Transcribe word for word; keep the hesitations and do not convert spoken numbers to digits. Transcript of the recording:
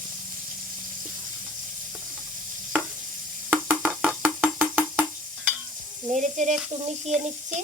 নেড়ে চেড়ে একটু মিশিয়ে নিচ্ছি।